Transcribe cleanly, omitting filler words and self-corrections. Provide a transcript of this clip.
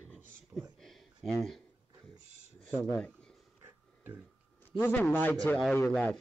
And so look, you've been lied to all your life.